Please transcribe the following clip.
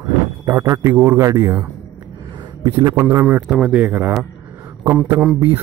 टाटा टिगोर गाड़ी है। पिछले 15 मिनट तक मैं देख रहा, कम से कम 20।